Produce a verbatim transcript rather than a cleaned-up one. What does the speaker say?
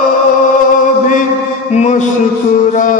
भी मुस्कुरा।